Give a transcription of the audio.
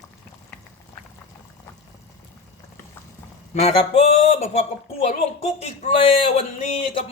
มาครับผมมาพบกับครัวหลวงกุ๊กอีกแล้ววันนี้กับ